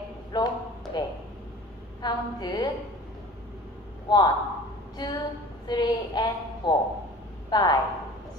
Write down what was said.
Rock back. Count 1, 2, 3 and 4, 5.